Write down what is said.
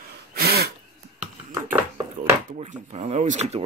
Okay, go with the working pile. I always keep the